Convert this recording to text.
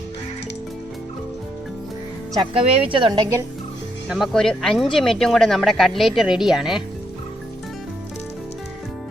ചക്ക വേവിച്ചതുണ്ടെങ്കിൽ നമുക്കൊരു 5 മിനിറ്റും കൂടെ നമ്മുടെ കട്ട്ലേറ്റ് റെഡിയാണേ.